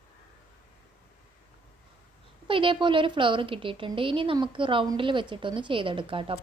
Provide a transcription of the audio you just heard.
അപ്പോൾ ഇതേപോലെ ഒരു ഫ്ലവർ കിട്ടിയിട്ടുണ്ട്. ഇനി നമുക്ക് റൗണ്ടിൽ വെച്ചിട്ടൊന്ന് ചെയ്തെടുക്കാം കേട്ടോ.